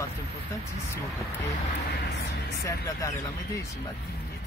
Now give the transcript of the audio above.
Fatto importantissimo perché serve a dare la medesima dignità.